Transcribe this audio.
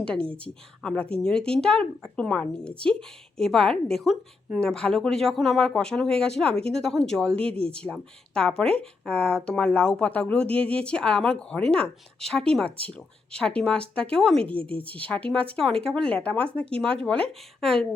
তিনটা নিয়েছি, আমরা তিনজনে তিনটা আর একটু মার নিয়েছি। এবার দেখুন ভালো করে যখন আমার কষানো হয়ে গেছিলো, আমি কিন্তু তখন জল দিয়ে দিয়েছিলাম। তারপরে তোমার লাউ পাতাগুলোও দিয়ে দিয়েছি। আর আমার ঘরে না ষাটি মাছ ছিল, ষাটি মাছটাকেও আমি দিয়ে দিয়েছি। ষাটি মাছকে অনেকে আবার ল্যাটা মাছ না কী মাছ বলে।